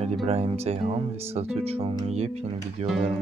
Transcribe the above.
İbrahim Ceyhan ve Sıla Türkoğlu'nun yepyeni videolarını.